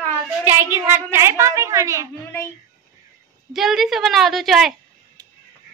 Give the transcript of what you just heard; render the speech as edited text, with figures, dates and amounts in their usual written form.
चाय के साथ चाय पापे खाने हैं? नहीं, जल्दी से बना दो चाय।